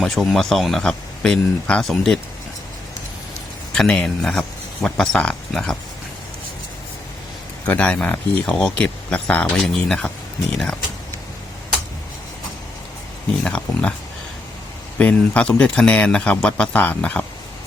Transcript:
มาชมมาส่องนะครับ เป็นพระสมเด็จ คะแนนนะครับ วัดปราสาทนะครับ ก็ได้มาพี่เขาก็เก็บรักษาไว้อย่างนี้นะครับ นี่นะครับ นี่นะครับผมนะ เป็นพระสมเด็จคะแนนนะครับ วัดปราสาทนะครับ